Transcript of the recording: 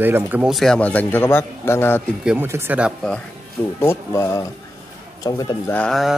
Đây là một cái mẫu xe mà dành cho các bác đang tìm kiếm một chiếc xe đạp đủ tốt và trong cái tầm giá.